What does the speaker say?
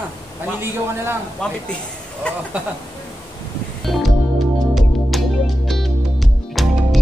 Panliligaw ka na lang. 150. Oo.